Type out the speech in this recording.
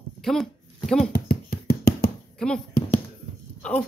Come on. Come on. Come on. Oh.